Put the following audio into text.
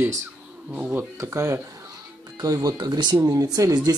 Вот такой вот агрессивный мицелий. Здесь